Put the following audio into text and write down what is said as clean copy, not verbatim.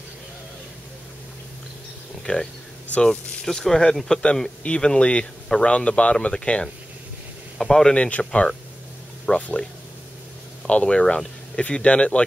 Okay, so just go ahead and put them evenly around the bottom of the can, about an inch apart, roughly, all the way around. If you dent it like